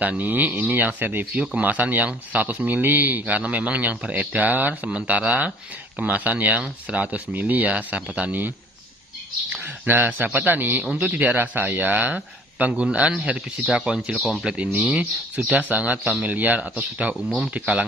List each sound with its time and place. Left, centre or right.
0.0 s speech: right
9.8 s speech: right
17.1 s speech: centre